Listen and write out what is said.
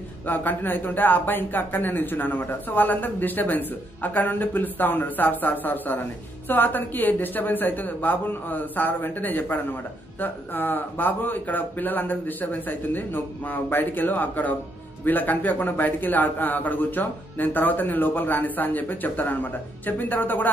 Continue అవుతుంటే ఆ అబ్బాయి ఇంకా అక్కడనే నిల్చున్నాడు అనమాట. సో వాళ్ళందరికీ డిస్టర్బెన్స్, అక్కడ నుండి పిలుస్తా ఉన్నారు sir sir sir sir అని. సో అతనికి డిస్టర్బెన్స్ అయితే బాబు సార్ వెంటనే చెప్పాడు అనమాట, బాబు ఇక్కడ పిల్లలందరికీ డిస్టర్బెన్స్ అవుతుంది, నువ్వు బయటికి వెళ్ళు, అక్కడ వీళ్ళ కనిపించకుండా బయటికి వెళ్ళి అక్కడ కూర్చో, నేను తర్వాత నేను లోపల రానిస్తా అని చెప్పి చెప్తారనమాట. చెప్పిన తర్వాత కూడా.